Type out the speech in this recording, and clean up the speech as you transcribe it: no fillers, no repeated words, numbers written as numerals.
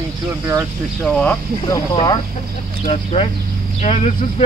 Too embarrassed to show up so far. That's great. And this is